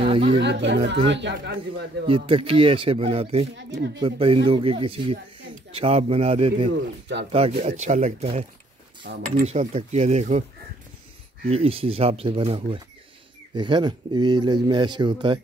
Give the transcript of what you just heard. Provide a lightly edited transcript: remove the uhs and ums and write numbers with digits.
ये बनाते हैं, ये तकिए ऐसे बनाते हैं, ऊपर परिंदों के किसी की छाप बना देते हैं ताकि अच्छा लगता है। दूसरा तकिया देखो, ये इस हिसाब से बना हुआ है, देखा ना, ये विलेज में ऐसे होता है।